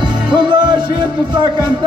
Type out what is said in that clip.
Toda a gente está a cantar.